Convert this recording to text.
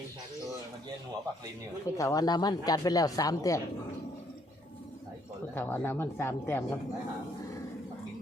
เออมันเย็นหัวปักลินอยู่ ผู้เฒ่าอันดามันจัดไปแล้วสามแต้ม ผู้เฒ่าอันดามันสามแต้มครับ ไหนหาง